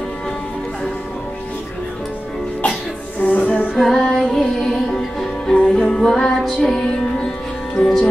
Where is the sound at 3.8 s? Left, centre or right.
Centre.